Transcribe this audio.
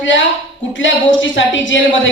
कुठल्या गोष्टीसाठी जेलमध्ये?